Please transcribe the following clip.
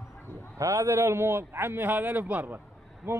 هذا لو المول عمي هذا الف مرة. مو.